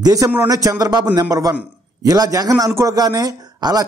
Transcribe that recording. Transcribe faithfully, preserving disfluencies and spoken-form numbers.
దేశంలోనే Chandrababu number one. ఇలా జగన్ అనుకోగానే అలా.